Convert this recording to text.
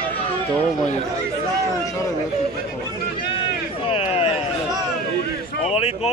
Tomanj. Ovoliko.